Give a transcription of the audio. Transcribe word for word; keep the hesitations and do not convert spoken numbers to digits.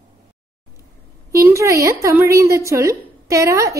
இன்றைய தமிழீந்த சொல் டெரா.